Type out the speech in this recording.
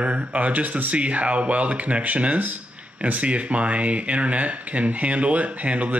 Just to see how well the connection is and see if my internet can handle the